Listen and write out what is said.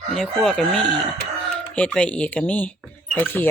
อยู่ในครัวก็มีอีก เฮ็ดไว้อีกก็มี ไผที่